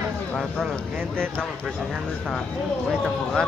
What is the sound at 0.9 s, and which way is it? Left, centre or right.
Speech, right.